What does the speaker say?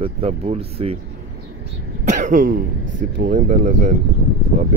בית נבולסי, סיפורים בין לבין. רבים.